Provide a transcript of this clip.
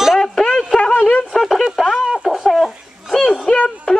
La belle Caroline se prépare pour son 10e.